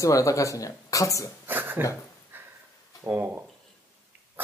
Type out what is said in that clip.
原隆には勝つ。おう。